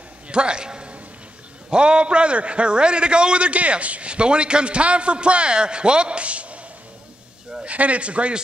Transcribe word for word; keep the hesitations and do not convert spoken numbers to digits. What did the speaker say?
Pray. Oh, brother, they're ready to go with their gifts. But when it comes time for prayer, whoops. And it's the greatest.